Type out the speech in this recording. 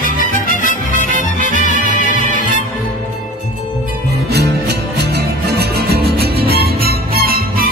(no speech)